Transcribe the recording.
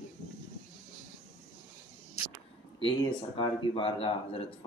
यही है सरकार की बारगाह हज़रत।